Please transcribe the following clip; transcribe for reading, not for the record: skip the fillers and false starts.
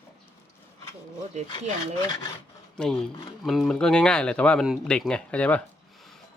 โอ้เดี๋ยวเที่ยงเลย นี่มันก็ง่ายๆเลยแต่ว่ามันเด็กไงเข้าใจป่ะ?